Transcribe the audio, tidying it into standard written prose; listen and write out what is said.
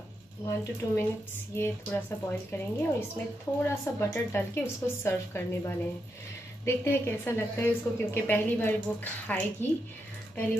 1 to 2 minutes ये थोड़ा सा बॉईल करेंगे और इसमें थोड़ा सा बटर डाल के उसको सर्व करने वाले हैं। देखते हैं कैसा लगता है उसको, क्योंकि पहली बार वो खाएगी, पहली।